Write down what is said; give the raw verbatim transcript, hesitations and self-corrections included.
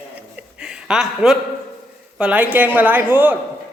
ฮะรุด ปลาไหลแกงมาหลายพูด